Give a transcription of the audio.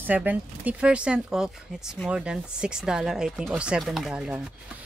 70% off. It's more than $6, I think, or $7.